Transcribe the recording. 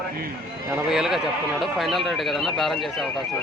80,000గా చెప్తున్నాడు. Final rate కదన్నా, బేరం చేసే అవకాశం.